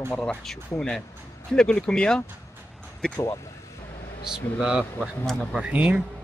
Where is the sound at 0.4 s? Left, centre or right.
Centre.